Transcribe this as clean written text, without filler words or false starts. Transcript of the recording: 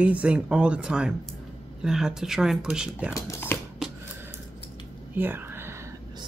Raising all the time, and I had to try and push it down. So yeah.